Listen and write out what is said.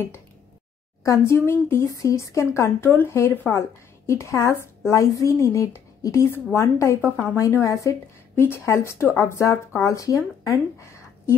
Consuming these seeds can control hair fall. It has lysine in it. It is one type of amino acid which helps to absorb calcium and